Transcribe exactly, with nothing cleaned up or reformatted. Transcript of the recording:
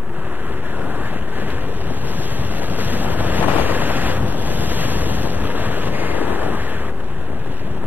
(no speech)